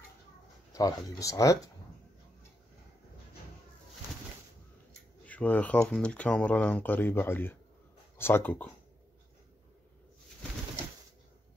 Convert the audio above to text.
تعال حبيبي اصعد. شوية أخاف من الكاميرا لأن قريبة عليه. اصعد كوكو.